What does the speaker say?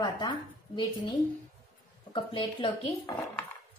తర్వాత వీటిని ఒక ప్లేట్లోకి.